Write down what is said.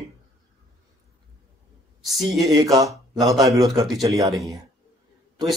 CAA का लगातार विरोध करती चली आ रही है। तो इस